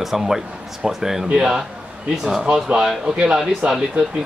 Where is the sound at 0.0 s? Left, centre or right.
Centre.